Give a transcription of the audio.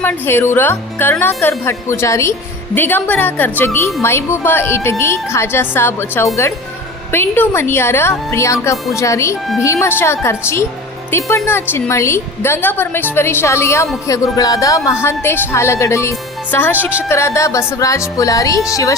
ಹೇರೂರ, ಕರುಣಾಕರ್ ಭಟ್ ಪೂಜಾರಿ, ದಿಗಂಬರ ಕರ್ಜಗಿ, ಮೈಬೂಬಾ ಇಟಗಿ, ಖಾಜಾ ಸಾಬ್ ಚೌಗಡ್, ಪಿಂಟು ಮನಿಯಾರ, ಪ್ರಿಯಾಂಕಾ ಪೂಜಾರಿ, ಭೀಮಶಾ ಕರ್ಚಿ, ತಿಪ್ಪಣ್ಣ ಚಿನ್ಮಳ್ಳಿ, ಗಂಗಾ ಪರಮೇಶ್ವರಿ ಶಾಲೆಯ ಮುಖ್ಯ ಗುರುಗಳಾದ ಮಹಾಂತೇಶ್ ಹಾಲಗಡಲಿ, ಸಹ ಶಿಕ್ಷಕರಾದ ಬಸವರಾಜ್ ಪುಲಾರಿ, ಶಿವ.